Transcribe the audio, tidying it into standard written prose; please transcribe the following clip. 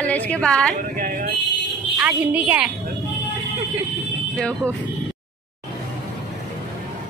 College के बाहर। आज हिंदी क्या है? बेवकूफ।